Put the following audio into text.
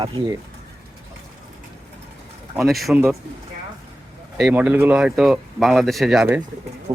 লাফিয়ে অনেক সুন্দর। এই মডেলগুলো হয়তো বাংলাদেশে যাবে। খুব।